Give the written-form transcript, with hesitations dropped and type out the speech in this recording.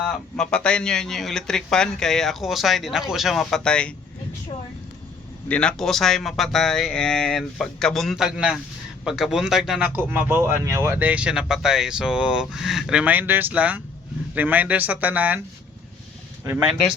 Mapatay niyo yung electric fan kay ako usahay din ako siya mapatay. Make sure. Di na ako usahay mapatay and pagkabuntag na nako mabaw-an nga wa day siya napatay. So reminders lang, reminders sa tanan, reminders.